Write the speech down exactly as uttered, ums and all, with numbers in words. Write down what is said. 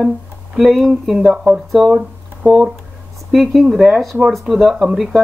Playing in the orchard. Four. Speaking rash words to the American.